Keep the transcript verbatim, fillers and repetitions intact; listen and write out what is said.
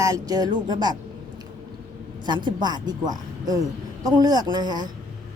เจอลูกแล้วแบบ สามสิบบาทดีกว่า เออ ต้องเลือกนะคะ